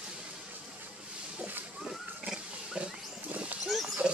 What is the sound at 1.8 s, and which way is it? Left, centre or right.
Pig, centre.